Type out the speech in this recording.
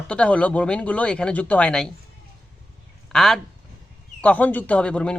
শর্তটা হলো ব্রোমিনগুলো এখানে যুক্ত হয় নাই। আর কখন যুক্ত হবে ব্রোমিন?